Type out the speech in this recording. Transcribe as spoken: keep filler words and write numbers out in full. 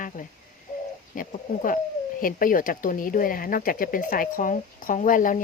ากเลย เนี่ยป้าปุ้มก็เห็นประโยชน์จากตัวนี้ด้วยนะคะ นอกจากจะเป็นสายคล้องคล้องแว่นแล้วเนี่ย